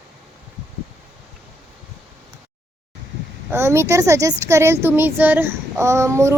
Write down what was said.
मी तर सजेस्ट करेल, तुम्ही जर मुरुड.